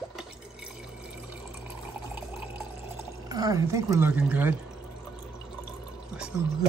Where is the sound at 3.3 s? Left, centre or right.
Centre.